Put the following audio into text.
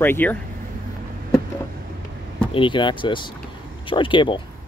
Right here, and you can access charge cable.